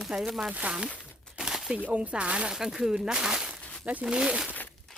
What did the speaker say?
ใช้ประมาณ3-4 องศานะกลางคืนนะคะ แล้วทีนี้